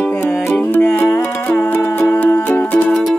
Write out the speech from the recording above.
Terindah.